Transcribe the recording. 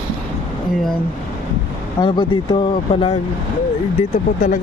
Ayan. Ano ba dito pala, dito po talaga.